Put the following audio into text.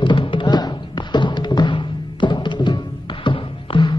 হ্যাঁ।